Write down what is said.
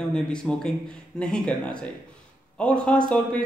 उन्हें भी स्मोकिंग नहीं करना चाहिए। और ख़ास तौर पे।